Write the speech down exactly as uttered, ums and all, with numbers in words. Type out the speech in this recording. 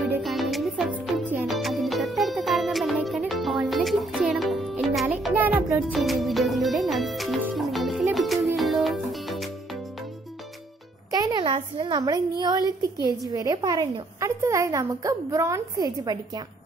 Video കാണണമെങ്കിൽ subscribe ചെയ്യണം. അതിന് തൊട്ടടുത്ത് കാണുന്ന ബെല്ലൈക്കണിൽ ഓളിൽ ക്ലിക്ക് ചെയ്യണം. എന്നാലേ ഞാൻ അപ്ലോഡ് ചെയ്യുന്ന വീഡിയോകളുടെ നോട്ടിഫിക്കേഷൻ നിങ്ങൾക്ക് ലഭിക്കുകയുള്ളൂ. കഴിഞ്ഞ ക്ലാസ്സിൽ നമ്മൾ നിയോലിത്തിക് ഏജ് വരെ പറഞ്ഞു. അടുത്തതായി നമുക്ക് ബ്രോൺസ് ഏജ് പഠിക്കാം.